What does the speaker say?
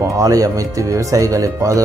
ஆலை அமைத்து விவசாயிகளை.